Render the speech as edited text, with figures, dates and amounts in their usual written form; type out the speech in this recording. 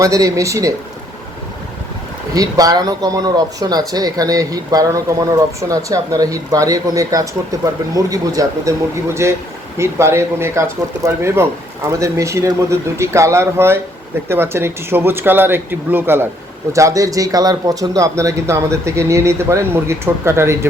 আমাদের এই মেশিনে হিট বাড়ানো কমানোর অপশন আছে, এখানে হিট বাড়ানো কমানোর অপশন আছে। আপনারা হিট বাড়িয়ে কমিয়ে কাজ করতে পারবেন মুরগি বুঝে, আপনাদের মুরগি বুঝে হিট বাড়িয়ে কমিয়ে কাজ করতে পারবেন। এবং আমাদের মেশিনের মধ্যে দুটি কালার হয়, দেখতে পাচ্ছেন, একটি সবুজ কালার, একটি ব্লু কালার। তো যাদের যেই কালার পছন্দ আপনারা কিন্তু আমাদের থেকে নিয়ে নিতে পারেন মুরগির ঠোঁট কাটার এই।